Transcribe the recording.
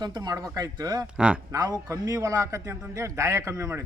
ಅಂತೂ ಮಾಡ್ಬೇಕಾಯ್ತು. ನಾವು ಕಮ್ಮಿ ಹೊಲ ಹಾಕತಿ ಅಂತಂದೇಳಿ ದಾಯ ಕಮ್ಮಿ ಮಾಡಿದ್ವಿ.